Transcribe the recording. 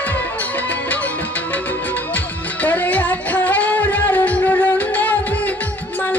ওরে আখাউড়ার নুরুন নবী।